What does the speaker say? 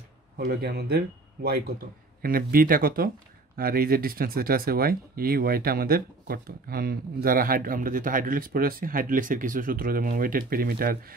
হলো কি আমাদের ওয়াই কত, এখানে বিটা কত, আর এই যে ডিস্টেন্স এটা আছে ওয়াই, এই ওয়াইটা আমাদের কত। এখন যারা আমরা যেহেতু হাইড্রোলিক্স পড়ে আসছি, হাইড্রোলিক্সের কিছু সূত্র যেমন ওয়েটেড পেরিমিটার,